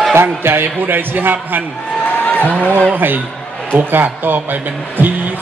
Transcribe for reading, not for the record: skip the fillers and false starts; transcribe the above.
ຕັ້ງໃຈ ຜູ້ໃດຊິຮັບຫັ້ນ ຂໍໃຫ້ໂອກາດຕໍ່ໄປແມ່ນຖີ່